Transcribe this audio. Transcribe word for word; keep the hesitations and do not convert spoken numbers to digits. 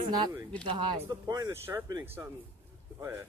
Not with the hide. What's the point of sharpening something? Oh yeah.